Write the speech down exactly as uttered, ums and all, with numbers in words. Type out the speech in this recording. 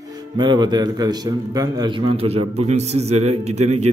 Merhaba değerli kardeşlerim, ben Ercüment Hoca. Bugün sizlere gideni geri